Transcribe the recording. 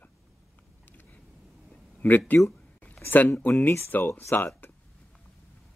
मृत्यु सन 1907।